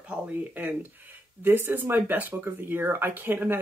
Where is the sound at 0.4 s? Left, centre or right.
Right.